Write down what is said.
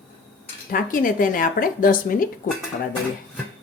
ઢાંકીને તેને આપણે 10 મિનિટ કૂક થવા દઈએ.